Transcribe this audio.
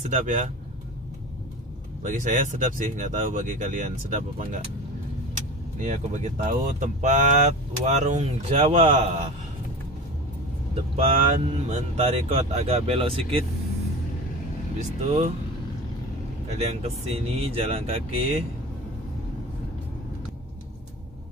Sedap ya. Bagi saya sedap sih, nggak tahu bagi kalian sedap apa enggak. Ini aku bagi tahu tempat Warung Jawa depan Mentari Court, agak belok sedikit. Habis itu kalian kesini jalan kaki.